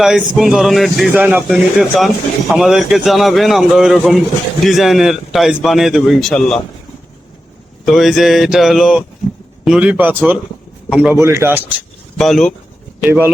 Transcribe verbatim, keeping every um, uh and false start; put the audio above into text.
Tiles কোন ধরনের design আপনি নিতে চান আমাদেরকে জানাবেন, আমরা ওই রকম ডিজাইনের টাইলস বানিয়ে দেবো ইনশাল্লাহ। তো এই যে এটা হলো নুড়ি পাথর, আমরা বলি ডাস্ট বালু। এই বালু।